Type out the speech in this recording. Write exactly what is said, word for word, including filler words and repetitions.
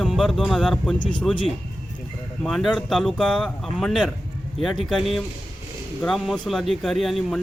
डिसेंबर दोन हजार पंचवीस रोजी मांडळ, तालुका अमळनेर या ठिकाणी ग्राम महसूल अधिकारी आणि मंडळ.